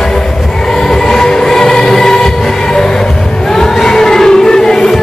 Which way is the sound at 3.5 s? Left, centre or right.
Centre.